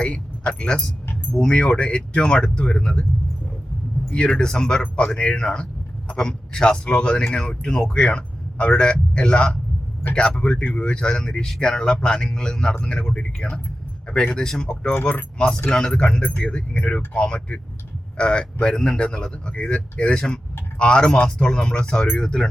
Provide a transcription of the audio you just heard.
Atlas ഭൂമിയോട് ഏറ്റവും അടുത്ത് വരുന്നത് ഈ ഒരു ഡിസംബർ 17-നാണ്. അപ്പം ശാസ്ത്രലോകം അതിനിങ്ങനെ ഉറ്റുനോക്കുകയാണ്. അവരുടെ എല്ലാ കാപ്പബിലിറ്റി ഉപയോഗിച്ച് അതിനെ നിരീക്ഷിക്കാനുള്ള പ്ലാനിങ്ങുകൾ നടന്നിങ്ങനെ കൊണ്ടിരിക്കുകയാണ്. അപ്പോൾ ഏകദേശം ഒക്ടോബർ മാസത്തിലാണ് ഇത് കണ്ടെത്തിയത്, ഇങ്ങനൊരു കോമറ്റ് വരുന്നുണ്ട് എന്നുള്ളത്. ഓക്കെ, ഇത് ഏകദേശം 6 മാസത്തോളം നമ്മുടെ സൗരയൂഥത്തിൽ.